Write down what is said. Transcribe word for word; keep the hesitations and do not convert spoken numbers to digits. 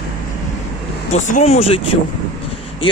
По своєму життю.